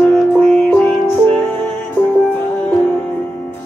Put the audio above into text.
A pleasing sacrifice.